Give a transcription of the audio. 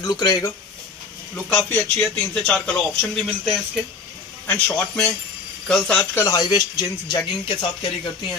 Look रहेगा, look काफ़ी अच्छी है। 3 से 4 कलर ऑप्शन भी मिलते हैं इसके। एंड शॉर्ट में गर्ल्स आजकल high waist jeans jogging के साथ कैरी करती हैं।